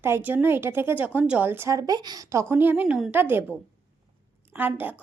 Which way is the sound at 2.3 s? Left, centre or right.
Right.